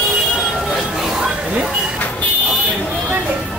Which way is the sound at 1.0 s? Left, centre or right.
Centre.